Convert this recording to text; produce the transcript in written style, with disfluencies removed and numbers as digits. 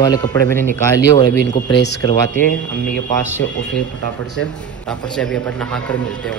वाले कपड़े मैंने निकाल लिए और अभी इनको प्रेस करवाते हैं अम्मी के पास से, और फिर फटाफट से अभी अपन नहा कर मिलते हैं।